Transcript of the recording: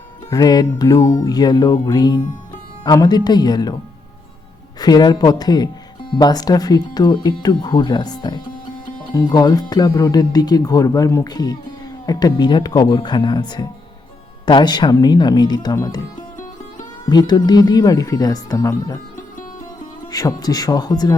Red, blue, yellow, green, আমাদেরটা yellow. ফেরার পথে বাসটা ফিরত একটু ঘুর রাস্তায়। গলফ ক্লাব রোডের দিকে ঘোরবার মুখেই একটা বিরাট কবরখানা আছে, তার সামনেই নামিয়ে দিত আমাদের। ভিতর দিয়ে দিয়ে বাড়ি ফিরে আসতাম আমরা। সবচেয়ে সহজ।